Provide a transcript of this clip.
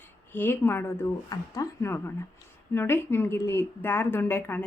ಹೇಗೆ ಮಾಡೋದು ಅಂತ ನೋಡೋಣ. ನೋಡಿ, ನಿಮಗಿಲ್ಲಿ ದಾರದುಂಡೆ.